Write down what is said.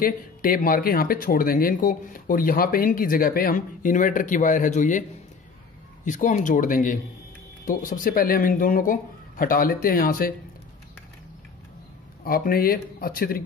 Tape मार के यहाँ पे छोड़ देंगे इनको, और यहाँ पे इनकी जगह पे हम इन्वर्टर की वायर है जो ये, इसको हम जोड़ देंगे। तो सबसे पहले हम इन दोनों को हटा लेते हैं यहाँ से। आपने ये अच्छे तरीके।